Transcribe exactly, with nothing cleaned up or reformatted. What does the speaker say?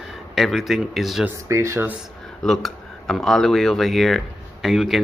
Everything is just spacious. Look, I'm all the way over here and you can